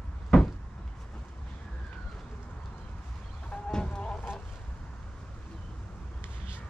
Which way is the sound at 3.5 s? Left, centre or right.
Left.